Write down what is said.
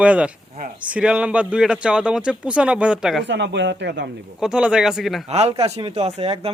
হাজার। হ্যাঁ। Serial number 2, এটা চাওয়া দাম হচ্ছে 95,000 টাকা। 95,000 টাকা দাম নিব। কত হলা জায়গা আছে কিনা? হালকা সীমিত আছে একদম।